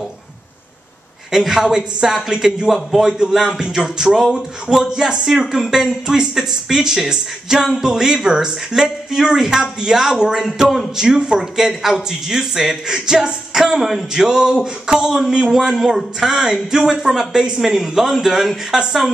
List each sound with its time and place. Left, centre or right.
1.3 s speech: centre
17.6 s speech: centre